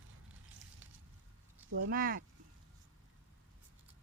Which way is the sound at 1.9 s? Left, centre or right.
Right.